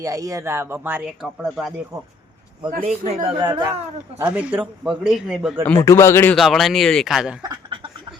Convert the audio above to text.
આઈએ ના અમારે કપડા તો આ દેખો, બગડે કે નહીં બગડતા? હા મિત્રો, બગડે કે નહીં બગડતા? મોઢું બગડ્યું, કપડા નહીં દેખાતા.